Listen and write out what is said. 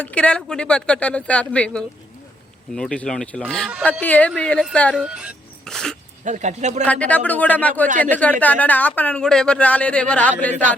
కిరాల కుండి బతకటాలు సార్ మేము. నోటీసులు ఏమైనా ఇచ్చామా? మాకు ఏమి ఇవ్వలేదు సారు. కట్టేటప్పుడు కూడా మాకు వచ్చి ఎందుకు కడతానని ఆపనని కూడా ఎవరు రాలేదు, ఎవరు ఆపలేదు సార్.